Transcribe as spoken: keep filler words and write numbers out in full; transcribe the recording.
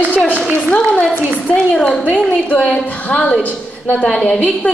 Що ж, і знову на цій сцені родинний дует «Галич» Наталія Віктор.